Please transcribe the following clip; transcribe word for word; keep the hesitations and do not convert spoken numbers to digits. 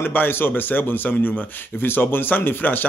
No baeɛ sɛ ɔbɛsɛe bonsam nnwuma, ɛfiri sɛ ɔbonsam ne firi ahyɛ.